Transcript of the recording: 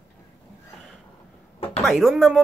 まあいろんなも